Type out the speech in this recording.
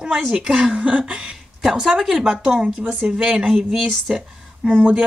Uma dica. Então, sabe aquele batom que você vê na revista, uma modelo